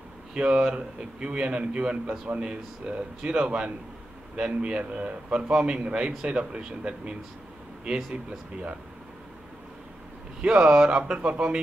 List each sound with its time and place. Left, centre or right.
0.3 s speech: right
2.8 s speech: right
10.4 s speech: right